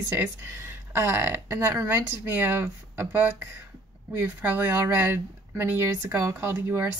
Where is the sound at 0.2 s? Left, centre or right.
Right.